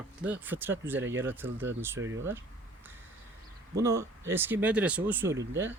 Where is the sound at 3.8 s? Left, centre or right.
Centre.